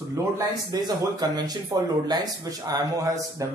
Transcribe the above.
So load lines, there is a whole convention for load lines which IMO has developed.